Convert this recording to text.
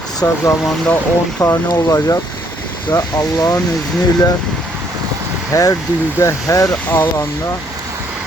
Kısa zamanda 10 tane olacak ve Allah'ın izniyle her dilde, her alanda.